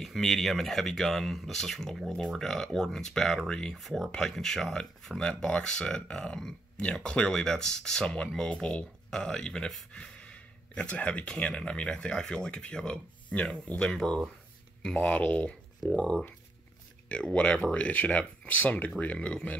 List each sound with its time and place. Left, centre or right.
0.0 s speech: centre
15.0 s speech: left